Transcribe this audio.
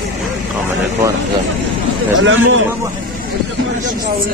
قام الاخوان.